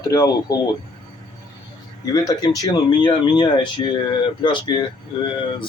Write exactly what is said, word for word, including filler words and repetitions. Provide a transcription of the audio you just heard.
Матеріалу холодного. І ви таким чином, міня- міняючи пляшки е, з